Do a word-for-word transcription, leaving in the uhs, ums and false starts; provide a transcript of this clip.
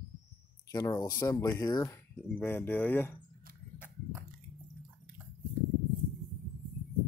General Assembly here in Vandalia.